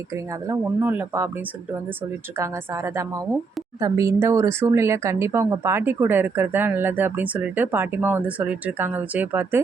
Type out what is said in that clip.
கேட்குறீங்க, அதெல்லாம் ஒன்றும் இல்லைப்பா அப்படின்னு சொல்லிட்டு வந்து சொல்லிட்டு இருக்காங்க சாரதாமாவும். தம்பி இந்த ஒரு சூழ்நிலை கண்டிப்பாக உங்கள் பாட்டி கூட இருக்கிறது தான் நல்லது அப்படின்னு சொல்லிட்டு பாட்டிமா வந்து சொல்லிட்டு இருக்காங்க விஜய் பார்த்து.